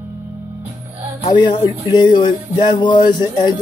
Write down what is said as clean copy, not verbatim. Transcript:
I mean, that was.